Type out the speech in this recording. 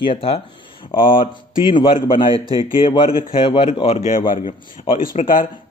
किया था और तीन वर्ग बनाए थे, के वर्ग, ख वर्ग और ग वर्ग। और इस प्रकार।